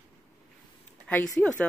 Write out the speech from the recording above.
How you see yourself.